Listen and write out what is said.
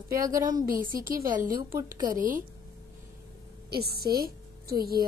पे अगर हम BC की वैल्यू पुट करें इससे तो ये।